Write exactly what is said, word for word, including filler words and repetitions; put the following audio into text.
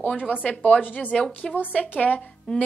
Onde você pode dizer o que você quer.